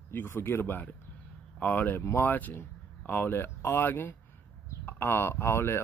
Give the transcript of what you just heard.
You can forget about it. All that marching, all that arguing, all that.